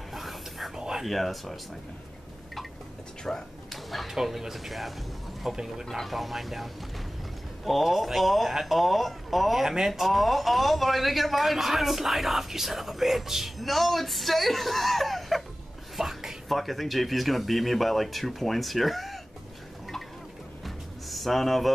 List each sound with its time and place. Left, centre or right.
0.1 s whispering: centre
0.7 s whispering: centre
1.0 s speech: centre
3.3 s speech: left
3.7 s a sound: centre
4.1 s speech: centre
5.9 s speech: centre
16.0 s a sound: centre
16.4 s speech: centre
20.6 s music: centre